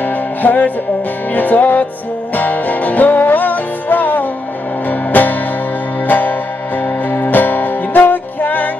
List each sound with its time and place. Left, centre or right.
0.0 s music: left